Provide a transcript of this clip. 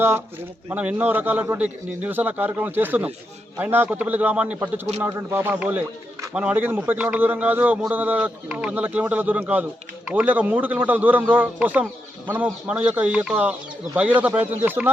మనం ఎన్నో రకాలైనటువంటి నిరసన కార్యక్రమాలు చేస్తున్నాం. అయినా కొత్తపల్లి గ్రామాన్ని పట్టించుకున్నటువంటి పాపన పోలే. మనం అడిగింది 30 కిలోమీటర్ల దూరం కాదు, 300 కిలోమీటర్ల దూరం కాదు, ఓన్లీ ఒక 3 కిలోమీటర్ల దూరం కోసం మనము మన యొక్క ఈ యొక్క భగీరథ ప్రయత్నం చేస్తున్నాం.